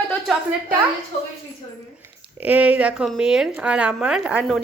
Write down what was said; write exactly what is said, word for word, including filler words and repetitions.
তো চকলেটটা এই দেখো মেয়ের আর আমার আর ননি।